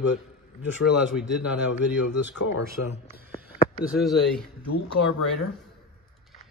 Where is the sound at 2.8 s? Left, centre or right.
Left.